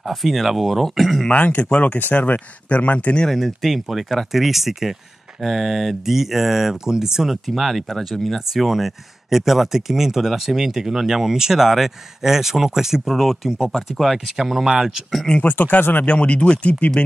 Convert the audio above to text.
A fine lavoro, ma anche quello che serve per mantenere nel tempo le caratteristiche di condizioni ottimali per la germinazione e per l'attecchimento della semente che noi andiamo a miscelare, sono questi prodotti un po' particolari che si chiamano mulch. In questo caso ne abbiamo di due tipi ben